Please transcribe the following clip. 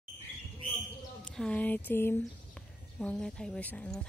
Hai team, mọi người thấy buổi sáng là.